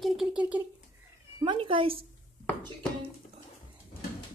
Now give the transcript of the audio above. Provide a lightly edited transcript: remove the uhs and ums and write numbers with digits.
Kitty, kitty, kitty, kitty. Come on, you guys. Chicken.